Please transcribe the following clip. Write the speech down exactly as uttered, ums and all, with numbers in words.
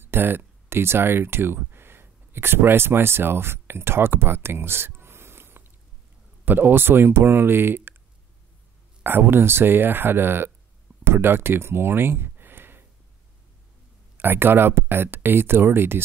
That desire to express myself and talk about things. But also importantly, I wouldn't say I had a productive morning. I got up at eight thirty this